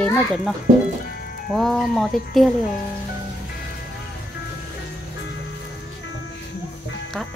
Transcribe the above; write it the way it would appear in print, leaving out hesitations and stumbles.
Nó cho nó. Wow, mò thì tia liền. Cá.